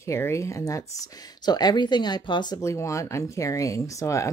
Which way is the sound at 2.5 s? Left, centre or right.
Left.